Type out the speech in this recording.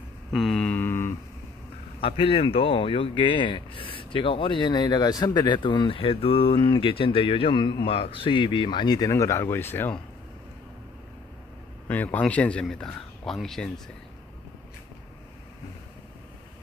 아필리움도 여기에 제가 오래전에 내가 선별을 해둔 개체인데 요즘 막 수입이 많이 되는 걸 알고 있어요. 예, 광센세입니다. 광센세.